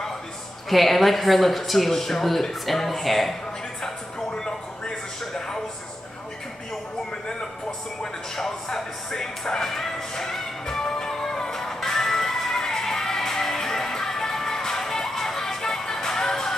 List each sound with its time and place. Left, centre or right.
0.7 s speech: centre
4.3 s a sound: centre
5.2 s television: centre
8.4 s music: centre